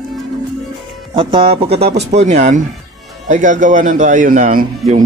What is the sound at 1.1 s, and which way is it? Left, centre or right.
Speech, centre.